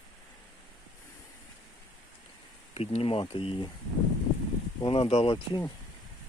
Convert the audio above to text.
Піднімати її. Вона дала тінь.